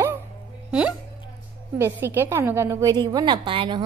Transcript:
বেছিকে কানো কানো কৰি থাকিব নাপায় নহয়।